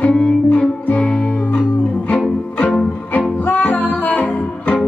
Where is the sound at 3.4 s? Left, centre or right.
Left.